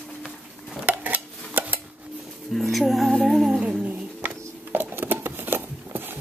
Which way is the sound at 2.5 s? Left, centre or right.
Centre.